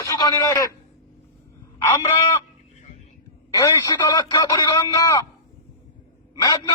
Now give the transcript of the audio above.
আমরা এই শীতলক্ষ্যা বুড়িগঙ্গা মেঘনা।